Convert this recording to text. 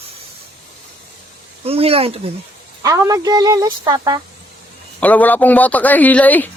Ang hilahin to, baby. Ako maglululos, Papa. Wala, wala pang bata kay hila eh.